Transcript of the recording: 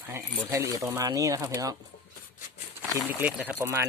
ให้บดให้ละเอียดประมาณนี้นะครับพี่น้อง ชิ้นเล็กๆนะครับ ประมาณ